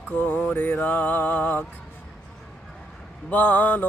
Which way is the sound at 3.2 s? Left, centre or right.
Left.